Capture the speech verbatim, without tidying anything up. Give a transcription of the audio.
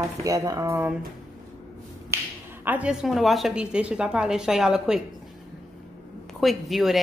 Together. Um, I just wanna wash up these dishes. I'll probably show y'all a quick, quick view of that.